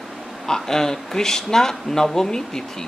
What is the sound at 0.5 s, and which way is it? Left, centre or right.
Speech, centre.